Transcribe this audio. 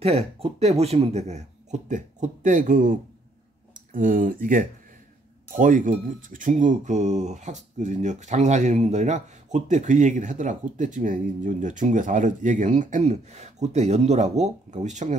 그때 보시면 되고요. 그때 이게 거의 그 중국 이제 장사하시는 분들이나 그때 그 얘기를 하더라고. 그때쯤에 이제 중국에서 얘기했는 그때 연도라고. 그러니까 우리 시청자.